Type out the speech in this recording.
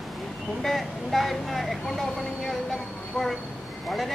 മുമ്പേ ഉണ്ടായിരുന്ന അക്കൗണ്ട് ഓപ്പണിങ്ങുകളെല്ലാം ഇപ്പോൾ വളരെ.